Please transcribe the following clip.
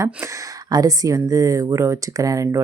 அரிசி வந்து ஊற வச்சுக்கிறேன். 2.